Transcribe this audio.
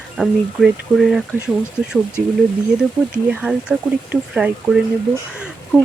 আমি গ্রেট করে রাখা সমস্ত সবজিগুলো দিয়ে দেবো, দিয়ে হালকা করে একটু ফ্রাই করে নেব। খুব।